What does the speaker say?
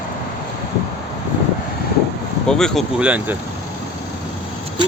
По вихлопу гляньте.